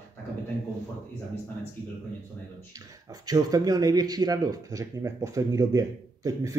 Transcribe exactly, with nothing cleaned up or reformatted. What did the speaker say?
tak aby ten komfort i zaměstnanecký byl pro ně co nejlepší. A v čeho jste měl největší radost, řekněme, v poslední době? Teď myslím